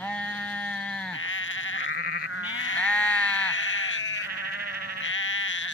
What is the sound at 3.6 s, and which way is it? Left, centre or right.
Sheep, left.